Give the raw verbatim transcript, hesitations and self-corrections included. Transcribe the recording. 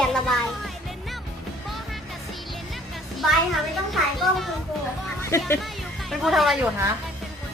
ระบาย บายค่ะไม่ต้องถ่ายกล้องคุณครู คุณครูทำอะไรอยู่คะ?